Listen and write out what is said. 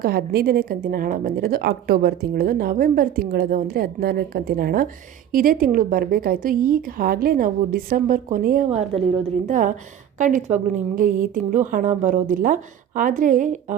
15ನೇ ಕಂತಿನ ಹಣ ಬಂದಿರೋದು ಅಕ್ಟೋಬರ್ ತಿಂಗಳದು. ನವೆಂಬರ್ ತಿಂಗಳದು ಅಂದರೆ 16ನೇ ಕಂತಿನ ಹಣ ಇದೇ ತಿಂಗಳು ಬರಬೇಕಾಯ್ತು. ಈಗ ಆಗಲೇ ನಾವು ಡಿಸೆಂಬರ್ ಕೊನೆಯ ವಾರದಲ್ಲಿರೋದ್ರಿಂದ ಖಂಡಿತವಾಗ್ಲೂ ನಿಮಗೆ ಈ ತಿಂಗಳು ಹಣ ಬರೋದಿಲ್ಲ. ಆದರೆ